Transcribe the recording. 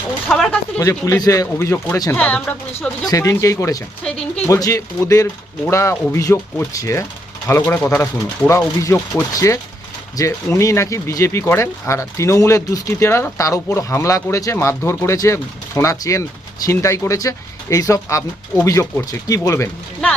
সবার কাছ থেকে বলছি পুলিশে অভিযোগ করেছেন? তাদের? হ্যাঁ, আমরা পুলিশে অভিযোগ সেদিনকেই করেছেন? সেদিনকেই। বলছি ওরা অভিযোগ করছে, ভালো করে কথাটা শুনুন, ওরা অভিযোগ করছে যে উনি নাকি বিজেপি করেন আর তৃণমূলের দুষ্কৃতীরা তার উপর হামলা করেছে, মারধর করেছে, সোনা চেন ছিনতাই করেছে, এইসব অভিযোগ করছে, কি বলবেন? না।